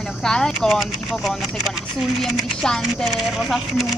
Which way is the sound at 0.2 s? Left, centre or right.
Centre.